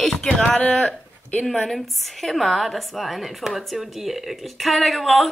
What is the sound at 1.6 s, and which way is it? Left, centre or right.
A woman's voice, centre.